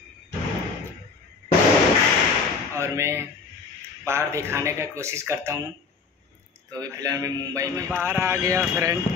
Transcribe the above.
और मैं बाहर दिखाने का कोशिश करता हूँ। तो अभी फ़िलहाल मैं मुंबई में बाहर आ गया फ्रेंड।